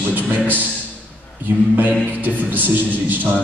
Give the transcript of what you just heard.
Which makes you make different decisions each time.